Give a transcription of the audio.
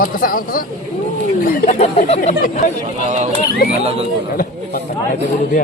कसा आवाज कसा? उचलून न्यायला लागेल तुला.